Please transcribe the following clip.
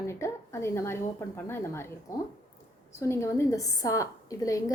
பண்ணிவிட்டு அது இந்த மாதிரி ஓப்பன் பண்ணால் இந்த மாதிரி இருக்கும். ஸோ நீங்கள் வந்து இந்த சா இதில் எங்கே